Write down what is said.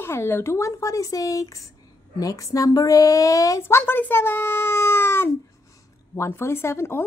Hello to 146. Next number is 147. 147 or